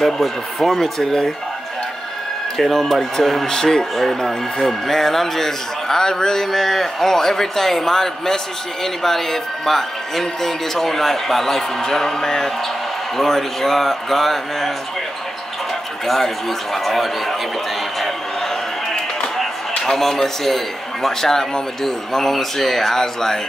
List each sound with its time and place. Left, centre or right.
0.0 s speech: centre
2.5 s speech: centre
3.9 s speech: centre
16.1 s a man's voice: centre
19.9 s speech: centre